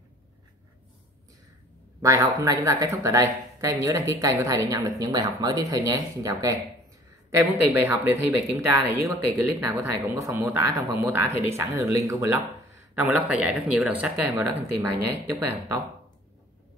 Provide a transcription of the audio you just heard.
Bài học hôm nay chúng ta kết thúc tại đây. Các em nhớ đăng ký kênh của thầy để nhận được những bài học mới tiếp theo nhé. Xin chào các em. Các em muốn tìm bài học, đề thi, bài kiểm tra này dưới bất kỳ clip nào của thầy cũng có phần mô tả. Trong phần mô tả thì để sẵn đường link của blog. Trong blog thầy dạy rất nhiều đầu sách, các em vào đó tìm bài nhé. Chúc các em học tốt.